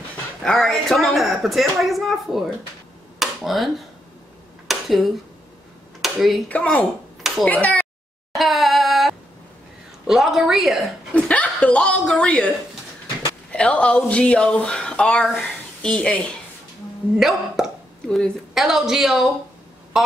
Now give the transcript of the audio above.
All right, come on. Pretend like it's not 4. 1, 2, 3. Come on. 4. Logorrhea. Logorrhea. L-O-G-O-R-E-A. Nope. What is it? L-O-G-O-R-R-H-E-A.